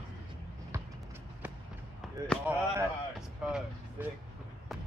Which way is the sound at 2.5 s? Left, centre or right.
Centre.